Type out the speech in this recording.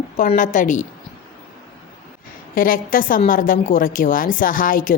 പൊണ്ണത്തടി. രക്തസമ്മർദ്ദം കുറയ്ക്കുവാൻ സഹായിക്കുന്ന.